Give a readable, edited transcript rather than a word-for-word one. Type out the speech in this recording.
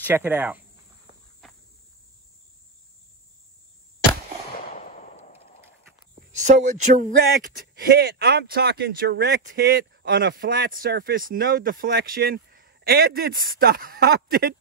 Check it out. So a direct hit, I'm talking direct hit on a flat surface, no deflection, and it stopped it.